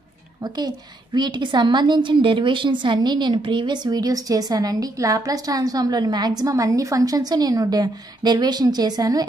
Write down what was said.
Okay, వీటికి సంబంధించిన derivations అన్నీ నేను ప్రీవియస్ వీడియోస్ చేశానండి. లాప్లాస్ ట్రాన్స్ఫార్మ్లోని మ్యాక్సిమం అన్ని ఫంక్షన్స్ నేను డెరివేషన్ చేశాను.